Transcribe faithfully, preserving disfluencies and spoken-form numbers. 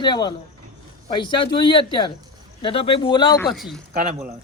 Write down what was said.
રહેવાનો. પૈસા જોઈએ અત્યારે, નહીં તો પછી બોલાવો પછી. કાને બોલાવે?